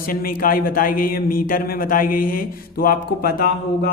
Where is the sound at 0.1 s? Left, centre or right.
Left.